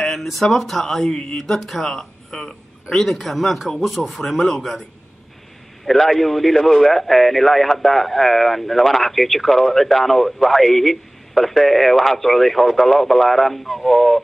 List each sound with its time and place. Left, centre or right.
0.2 s speech: centre
1.0 s speech: left
1.4 s speech: centre
2.9 s speech: centre
4.5 s speech: centre
6.0 s speech: centre